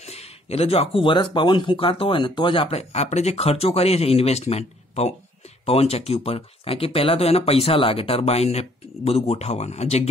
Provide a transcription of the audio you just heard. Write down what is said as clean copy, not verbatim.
એટલે જો આખું વરસ પવન ફૂંકાતો હોય ને તો જ આપણે જે ખર્ચો કરીએ છીએ ઇન્વેસ્ટમેન્ટ પવનચક્કી ઉપર, કારણ કે પહેલાં તો એના પૈસા લાગે ટર્બાઇનને બધું ગોઠવવાના, જગ્યા.